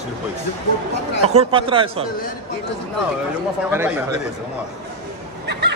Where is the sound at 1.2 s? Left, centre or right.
Centre.